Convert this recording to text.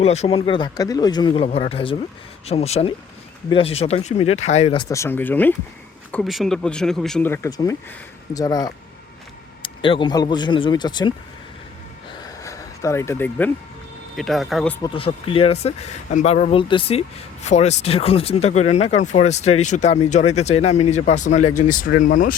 সমান করে ধাক্কা দিলে ওই জমিগুলো ভরাট হয়ে যাবে, সমস্যা নেই। 82% ইমিডিয়েট হাইওয়ে রাস্তার সঙ্গে জমি, খুবই সুন্দর পজিশনে, খুবই সুন্দর একটা জমি। যারা এরকম ভালো পজিশনে জমি চাচ্ছেন তারা এটা দেখবেন। এটা কাগজপত্র সব ক্লিয়ার আছে। আমি বারবার বলতেছি ফরেস্টের কোনো চিন্তা করেন না, কারণ ফরেস্টের ইস্যুতে আমি জড়াইতে চাই না। আমি নিজে পার্সোনালি একজন স্টুডেন্ট মানুষ।